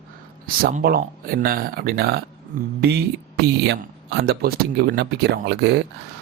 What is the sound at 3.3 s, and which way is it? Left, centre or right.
Speech, right.